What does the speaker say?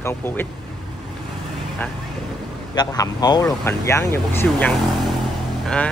Con Full X. Rất là hầm hố luôn, hình dáng như một siêu nhân.